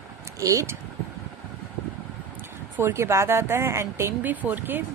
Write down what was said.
8 4 के बाद आता है एंड 10 भी 4 के।